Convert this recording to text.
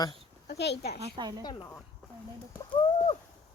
โอเคจ้ะ เอาใส่เลย แต่หมอ ใส่เลยลูก